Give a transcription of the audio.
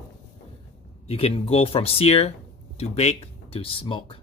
You can go from sear to bake to smoke.